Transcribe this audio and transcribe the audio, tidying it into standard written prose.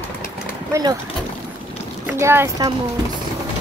Bueno, ya estamos.